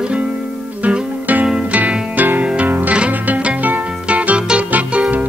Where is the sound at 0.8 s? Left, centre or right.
Right.